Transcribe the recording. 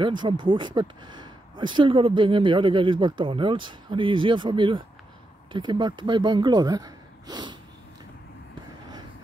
From Pwll, but I still got to bring him here to get his McDonald's, and easier for me to take him back to my bungalow then.